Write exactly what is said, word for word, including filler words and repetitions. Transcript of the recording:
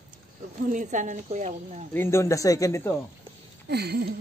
Kukunin sana ni Kuya, wag na. Lindon the second ito.